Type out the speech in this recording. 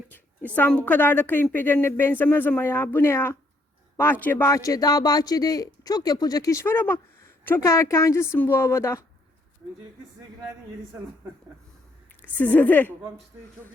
İnsan bu kadar da kayınpederine benzemez ama ya. Bu ne ya? Bahçe bahçe. Daha bahçede çok yapılacak iş var ama çok erkencisin bu havada. Öncelikle size günaydın Yeliz Hanım. Size de. Babam çıtayı çok